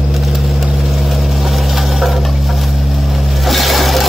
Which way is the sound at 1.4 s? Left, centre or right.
Centre.